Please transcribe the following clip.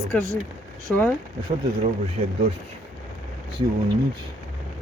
Скажи, що? А що ти зробиш, як дощ цілу ніч?